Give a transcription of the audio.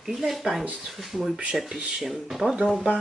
Ile Państwu mój przepis się podoba.